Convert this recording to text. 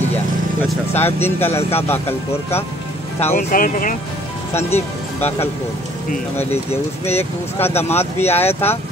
लिया। अच्छा। साहिबदीन का लड़का बाकलकोर का था। कौन पकड़ा? संदीप बाकलकोर, समझ लीजिए। उसमें एक उसका दामाद भी आया था।